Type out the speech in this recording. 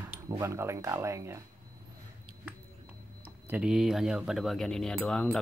Bukan kaleng-kaleng ya. Jadi hanya pada bagian ini doang.